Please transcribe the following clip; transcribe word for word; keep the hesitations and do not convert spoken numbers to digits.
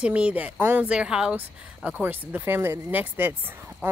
To me that owns their house. Of course, the family next that's